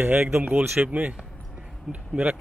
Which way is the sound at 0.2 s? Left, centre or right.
Right.